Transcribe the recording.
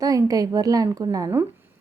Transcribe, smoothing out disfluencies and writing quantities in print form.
ఇంకా ఇవ్వర్లే అనుకున్నాను.